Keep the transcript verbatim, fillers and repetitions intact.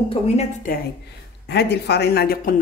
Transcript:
المكونات تاعي. هذه الفرينة اللي قلنا.